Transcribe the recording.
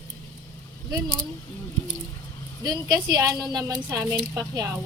Ganun. Doon kasi ano naman sa amin, pakyaw.